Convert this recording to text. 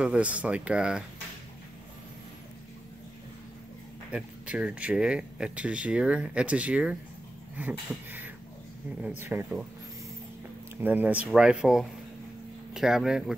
This like etagere. That's kind of cool. And then this rifle cabinet.